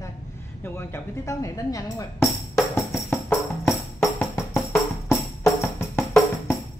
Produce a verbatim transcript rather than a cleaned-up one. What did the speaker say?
Nhưng quan trọng cái tiết tấu này đánh nhanh không ạ?